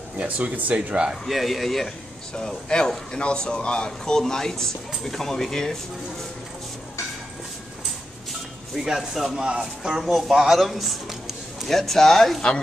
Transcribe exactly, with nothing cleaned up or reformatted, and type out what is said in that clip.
Yeah, so we could stay dry. Yeah, yeah, yeah. So, oh, and also uh, cold nights, we come over here. We got some uh, thermal bottoms. Yeah, Ty. I'm